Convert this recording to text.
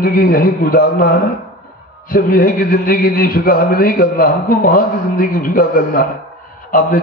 जिंदगी यहीं गुजारना है, सिर्फ यही की जिंदगी की फिक्र हमें नहीं करना, हमको वहाँ की जिंदगी की फिक्र करना है। अपने।